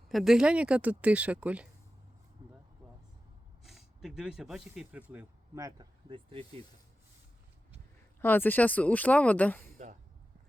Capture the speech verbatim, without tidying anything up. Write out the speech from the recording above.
А ти глянь, яка тут тиша, Коль. Да, клас. Так дивися, бач, який приплив? Метр, десь три фіта. А, це зараз ушла вода? Да.